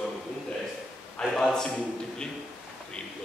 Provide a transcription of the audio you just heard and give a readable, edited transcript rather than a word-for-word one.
di un test, ai balzi multipli, triplo,